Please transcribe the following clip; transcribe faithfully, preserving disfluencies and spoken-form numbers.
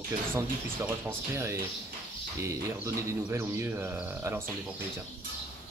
Que Sandy puisse le retranscrire et, et, et redonner des nouvelles au mieux à, à l'ensemble des propriétaires.